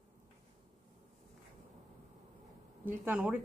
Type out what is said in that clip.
일단 오리.